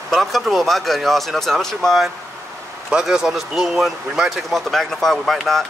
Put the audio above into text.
But I'm comfortable with my gun, you all. So you know what I'm saying? I'm going to shoot mine. Bugga's on this blue one. We might take him off the Magnafy, we might not.